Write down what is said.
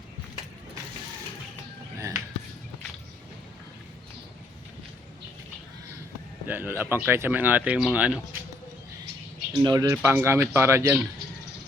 Ayan. Yan, wala pang kahit sa mga ating mga ano. In order pa ang gamit para dyan.